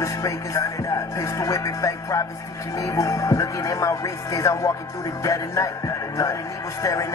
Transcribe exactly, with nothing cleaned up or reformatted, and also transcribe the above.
The speakers, pistol whipping, fake prophets teaching evil. Looking at my wrist as I'm walking through the dead of night. Blood and evil staring.